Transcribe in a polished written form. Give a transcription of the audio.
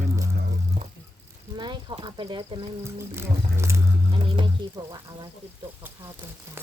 ไม่เขาเอาไปแล้วแต่ไม่บอก อันนี้แม่ชีบอกว่าเอาไว้ขึ้นโต๊ะกับข้าวตอนเช้า